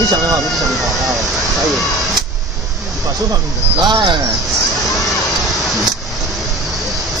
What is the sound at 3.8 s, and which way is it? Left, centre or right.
Speech, right.